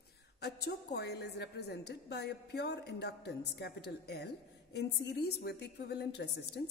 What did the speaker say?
A choke coil is represented by a pure inductance capital L in series with equivalent resistance.